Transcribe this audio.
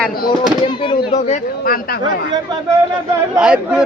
পৌর বিএনপির উদ্যোগে পান্তা খাওয়া। লাইভ।